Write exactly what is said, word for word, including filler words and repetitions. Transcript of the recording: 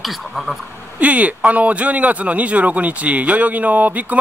きいですか？なんなんですか？いえいえ、あのじゅうにがつのにじゅうろくにち、代々木のビッグ。